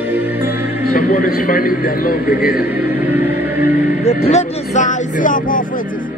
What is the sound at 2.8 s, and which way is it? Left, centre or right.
Music, centre.